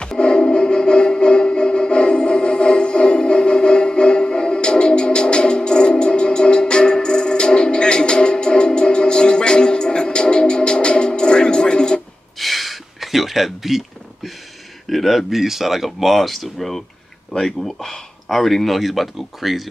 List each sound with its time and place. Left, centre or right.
0.0 s music: left
12.4 s a sound: centre
14.9 s speech: centre